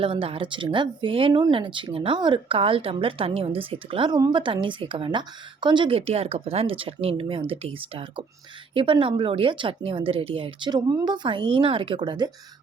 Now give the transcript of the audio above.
வந்து அரைச்சிருங்க. வேணும்னு நினச்சிங்கன்னா ஒரு 1/4 டம்ளர் தண்ணி வந்து சேர்த்துக்கலாம். ரொம்ப தண்ணி சேர்க்க வேண்டாம். கொஞ்சம் கெட்டியாக இருக்கப்போ தான் இந்த சட்னி இன்னுமே வந்து டேஸ்ட்டாக இருக்கும். இப்போ நம்மளுடைய சட்னி வந்து ரெடி ஆகிடுச்சு. ரொம்ப ஃபைனாக அரைக்கக்கூடாது.